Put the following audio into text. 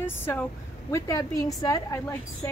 So with that being said, I'd like to say